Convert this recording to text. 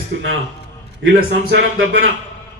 ఇలా సంసారం దబ్బన.